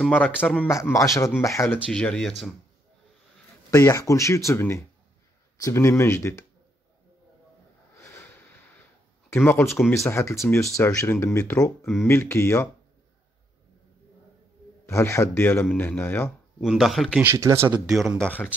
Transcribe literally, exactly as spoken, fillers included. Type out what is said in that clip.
تما راه أكثر من عشرة محلات تجارية تم. طيح كلشي وتبني تبني من جديد. كما قلت لكم مساحة ثلاثمية وستة وعشرين متر ملكية، ها الحد ديالها من هنايا، ونداخل كاين شي ثلاثة د الديور نداخل.